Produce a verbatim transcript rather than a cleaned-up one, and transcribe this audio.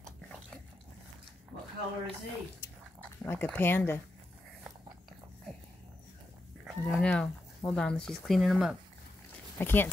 What color is he? Like a panda. I don't know. Hold on, she's cleaning them up. I can't.